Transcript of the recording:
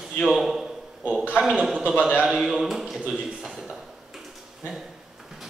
上、神の言葉であるように結実させた。ね。